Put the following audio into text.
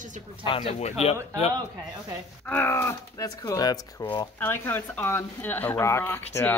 Just a protective on the wood. Coat. Yep. Oh, okay. Oh, that's cool. That's cool. I like how it's on a rock too.